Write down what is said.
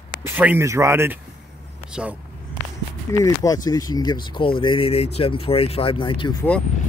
Frame is rotted. So, if you need any parts of this, you can give us a call at 888-748-5924.